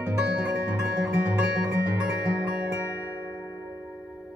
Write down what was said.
(no speech)